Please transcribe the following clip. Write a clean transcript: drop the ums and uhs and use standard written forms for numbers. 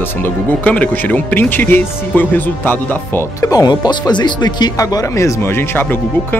Da Google Câmera, que eu tirei um print, e esse foi o resultado da foto. E bom, eu posso fazer isso daqui agora mesmo. A gente abre a Google Câmera.